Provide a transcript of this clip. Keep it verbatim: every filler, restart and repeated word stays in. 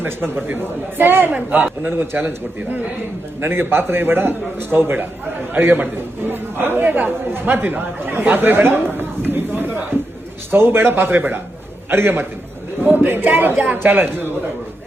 Next month ಬರ್ತೀನಿ. Sir. ಹಾ, ನನಗೊಂದು ಚಾಲೆಂಜ್ ಕೊಡ್ತೀರಾ? ನನಗೆ ಪಾತ್ರೆ ಬೇಡ, ಸ್ಟವ್ ಬೇಡ, ಅಡಿಗೆ ಮಾಡ್ತೀನಿ. ಹೇಗ? ಮಾಡ್ತೀನಿ. ಪಾತ್ರೆ ಬೇಡ, ಸ್ಟವ್ ಬೇಡ, ಪಾತ್ರೆ ಬೇಡ, ಅಡಿಗೆ ಮಾಡ್ತೀನಿ. Okay, challenge. Challenge.